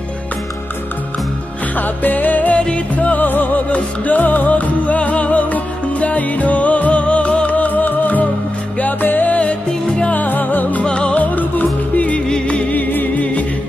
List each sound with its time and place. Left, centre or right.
1.8 s music: left
2.5 s music: left
3.1 s music: left
9.4 s music: left
10.1 s music: left
10.8 s music: left
11.1 s music: left
12.3 s music: left
12.7 s music: left